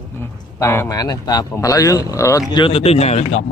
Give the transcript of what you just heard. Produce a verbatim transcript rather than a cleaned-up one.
តាហ្មងតា ឥឡូវយើងយើងទៅទិញណា?